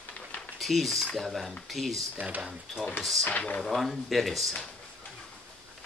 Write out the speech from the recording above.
تیز دوم، تیز دوم تا به سواران برسم.